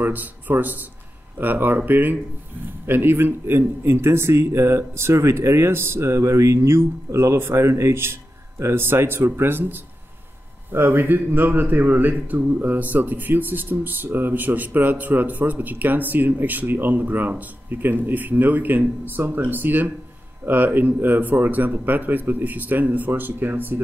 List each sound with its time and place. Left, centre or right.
0.0 s a man's voice: right